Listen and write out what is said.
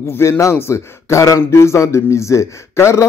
Gouvernance, 42 ans de misère.